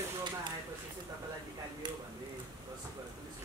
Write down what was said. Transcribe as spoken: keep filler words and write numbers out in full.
सोमा आएपछि चाहिँ तपाईँलाई निकालियो भन्ने दर्शकहरू पनि।